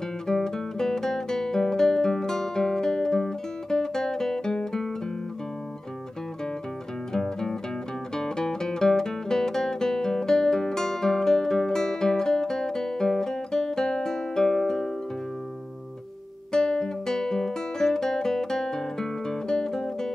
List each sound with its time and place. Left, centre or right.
0.3 s guitar: centre
7.1 s music: centre
16.5 s guitar: centre